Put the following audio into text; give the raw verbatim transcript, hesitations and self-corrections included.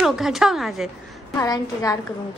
रोका जाओ यहाँ से, तुम्हारा इंतजार करूँगी।